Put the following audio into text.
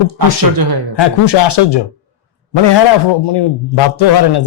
খুব খুশি। আশ্চর্য হয়ে গেছে। হ্যাঁ, খুশি, আশ্চর্য, মানে হ্যাঁ, মানে ভাবতেও পারে না।